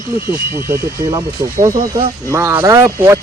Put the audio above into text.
કેટલું સોંપવું છે તે પેલામાં સોંપો છો કે? મારે 5.